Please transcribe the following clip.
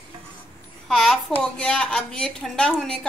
Half हो गया। अब ये ठंडा होने का।